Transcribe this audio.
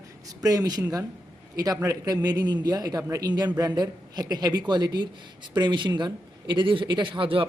Spray machine gun. এটা আপনার একটা মেড ইন ইন্ডিয়া, এটা আপনার ইন্ডিয়ান ব্র্যান্ডের একটা হেভি কোয়ালিটির spray machine gun. এটা দিয়ে এটা সাহায্য।